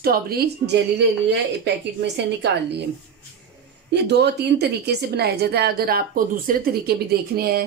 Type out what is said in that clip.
Strawberry jelly ले ली है, एक पैकेट में से निकाल लिए। ये 2-3 तरीके से बनाया जाता है। अगर आपको दूसरे तरीके भी देखने हैं।